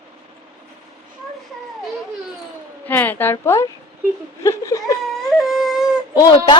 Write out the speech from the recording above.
হ্যাঁ, তারপর? ও।